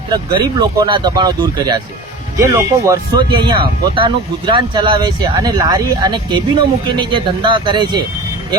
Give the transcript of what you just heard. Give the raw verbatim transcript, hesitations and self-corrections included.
ગરીબ લોકોના દબાણો દૂર કર્યા છે. જે લોકો વર્ષોથી અહીંયા પોતાનું ગુજરાન ચલાવે છે અને લારી અને કેબિનો મૂકીને જે ધંધા કરે છે. એ.